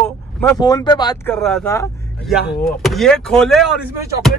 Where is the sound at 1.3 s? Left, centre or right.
Centre.